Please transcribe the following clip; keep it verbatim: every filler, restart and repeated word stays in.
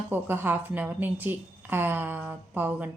ఒక half an hour నుంచి పావు గంట.